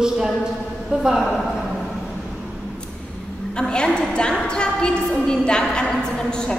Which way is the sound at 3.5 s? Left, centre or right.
Centre.